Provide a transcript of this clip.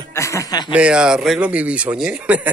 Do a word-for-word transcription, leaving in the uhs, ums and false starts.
Me arreglo mi bisoñé.